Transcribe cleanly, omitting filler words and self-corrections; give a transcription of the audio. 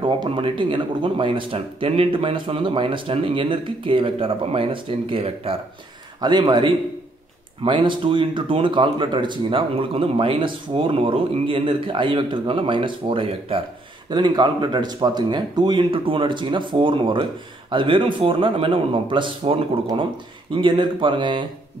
Open பண்ணிவிட்டு இங்கே என்ன கொடுக்கணும்? -10. 10 இன்ட்டு -1 வந்து -10. இங்கே என்ன இருக்குது? K vector. அப்போ -10 கே வெக்டார். அதே மாதிரி -2 இன்ட்டு 2ன்னு கால்குலேட்டர் அடிச்சிங்கன்னா உங்களுக்கு வந்து -4ன்னு வரும். இங்கே என்ன இருக்குது? ஐ வெக்டர் இருக்கனால -4 ஐ வெக்டார். இதில் நீங்கள் கால்குலேட்டர் அடித்து பார்த்துங்க. 2 இன்ட்டு 2ன்னு அடிச்சிங்கன்னா 4ன்னு வரும். அது வெறும் 4னா நம்ம என்ன பண்ணணும்? +4ன்னு கொடுக்கணும். இங்கே என்ன இருக்குது பாருங்கள்.